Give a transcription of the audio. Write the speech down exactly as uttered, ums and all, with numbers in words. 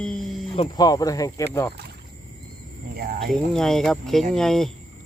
คนพ่อไปแห่งเก็บดอก เข็งไงครับ เข็งไง